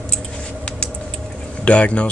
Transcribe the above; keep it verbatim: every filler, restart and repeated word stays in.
Diagnosed.